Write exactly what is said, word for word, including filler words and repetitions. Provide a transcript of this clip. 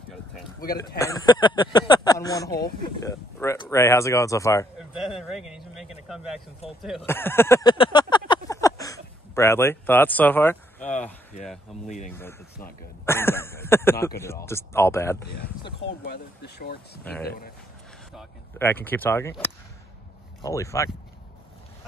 Got a ten. We got a ten on one hole. Yeah. Ray, Ray, how's it going so far? Better than Reagan. He's been making a comeback since hole two. Bradley, thoughts so far? Uh, yeah, I'm leading, but it's not good. Things aren't good. Not good at all. Just all bad. Yeah. It's the cold weather, the shorts. All right. Talking. I can keep talking? Holy fuck.